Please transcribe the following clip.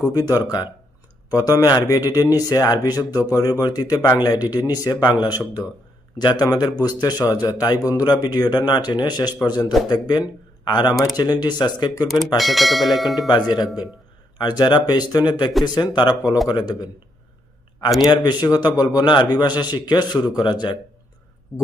খুবই দরকার। প্রথমে আরবি এডিটের নিচে আরবি শব্দ, পরবর্তীতে বাংলা এডিটের নিচে বাংলা শব্দ, যাতে আমাদের বুঝতে সহজ হয়। তাই বন্ধুরা, ভিডিওটা না টেনে শেষ পর্যন্ত দেখবেন আর আমার চ্যানেলটি সাবস্ক্রাইব করবেন, পাশে থাকা বেল আইকনটি বাজিয়ে রাখবেন। আর যারা পেজ থেকে দেখতেছেন তারা ফলো করে দেবেন। আমি আর বেশি কথা বলবো না, আরবি ভাষা শিক্ষা শুরু করা যাক।